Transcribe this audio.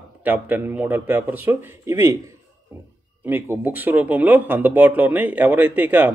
Top 10 model papers ఇవి మీకు books రూపంలో అందుబాటులో ఉన్నాయి. ఎవరైతే ఇక